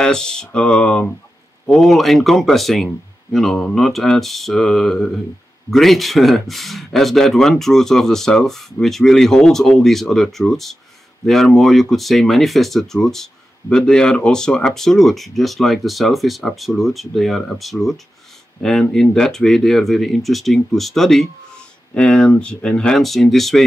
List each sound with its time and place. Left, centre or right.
0.0 s speech: centre
1.7 s speech: centre